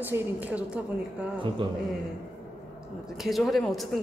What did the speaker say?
제일 인기가 좋다 보니까 그럴까요? 예. 개조하려면 어쨌든.